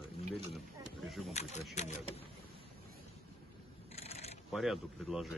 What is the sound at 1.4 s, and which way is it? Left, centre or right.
Speech, left.